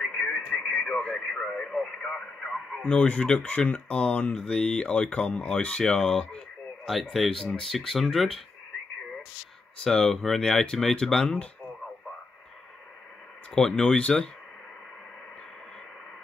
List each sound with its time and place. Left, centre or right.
0.0 s radio: centre
0.5 s speech: centre
2.8 s speech: left
6.9 s speech: centre
9.8 s speech: centre
13.6 s speech: centre
13.8 s speech: left